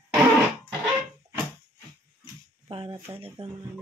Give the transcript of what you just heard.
Para talagang ano.